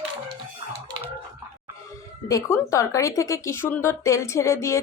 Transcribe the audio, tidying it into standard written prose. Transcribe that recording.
দেখুন তরকারি থেকে কি সুন্দর তেল ছেড়ে দিয়ে।